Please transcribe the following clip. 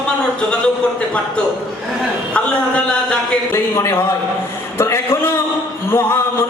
মানুষ যোগাযোগ করতে পারত। আল্লাহ তাআলা যাকে মনে হয়। তো এখনো মহামন।